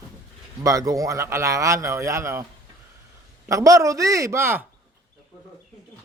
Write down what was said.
Bago kong anak-anakan, oh, yan oh. Takbo, Rudy, ba?